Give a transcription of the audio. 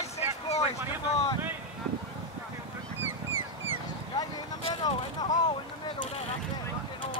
Six boys, come on. Jamie in the middle, in the hole, in the middle there, that's it.